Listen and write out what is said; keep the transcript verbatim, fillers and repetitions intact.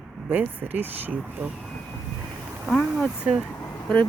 Без решіток. А оце.